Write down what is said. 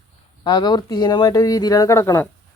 ആകെ വൃത്തിഹീനമായിട്ട് രീതിയിലാണ് കിടക്കണത്.